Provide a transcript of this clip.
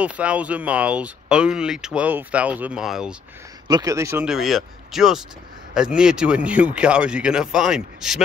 12,000 miles, only 12,000 miles. Look at this under here, just as near to a new car as you're going to find.